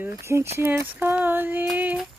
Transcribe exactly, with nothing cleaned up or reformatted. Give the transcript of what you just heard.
Quem te escolhi.